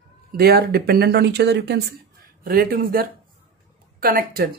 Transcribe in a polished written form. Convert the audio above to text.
They are dependent on each other, you can say. Relative means they are connected.